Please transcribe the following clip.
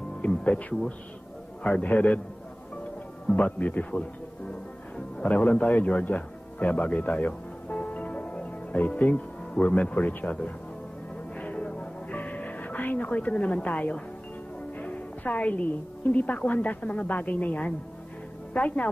Impetuous, hard-headed, but beautiful. Pareho lang tayo, Georgia. Kaya bagay tayo. I think we're meant for each other. Ay, nako, ito na naman tayo. Charlie, hindi pa ako handa sa mga bagay na yan. Right now,